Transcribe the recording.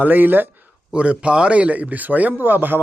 மலையில் ஒரு பாறையில் இப்படி சுயம்புவா பகவான்.